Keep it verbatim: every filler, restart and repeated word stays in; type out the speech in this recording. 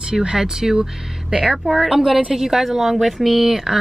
To head to the airport. I'm gonna take you guys along with me.